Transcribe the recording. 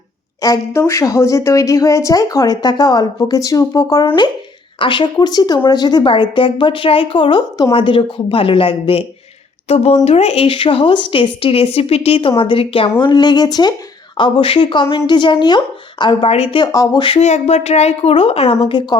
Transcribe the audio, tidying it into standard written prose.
একদম সহজে তৈরি হয়ে যায় ঘরে থাকা অল্প কিছু উপকরণে। আশা করছি তোমরা যদি বাড়িতে একবার ট্রাই করো, তোমাদেরও খুব ভালো লাগবে। তো বন্ধুরা, এই সহজ টেস্টি রেসিপিটি তোমাদের কেমন লেগেছে অবশ্যই কমেন্টে জানিও, আর বাড়িতে অবশ্যই একবার ট্রাই করো আর আমাকে।